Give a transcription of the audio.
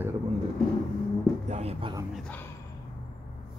여러분들 양해 바랍니다.